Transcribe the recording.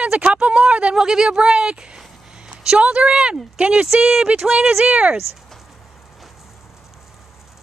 A couple more, then we'll give you a break. Shoulder in. Can you see between his ears?